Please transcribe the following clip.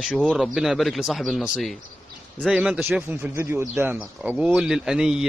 شهور، ربنا يبارك لصاحب النصيب. زي ما انت شايفهم في الفيديو قدامك، عجول للأنية.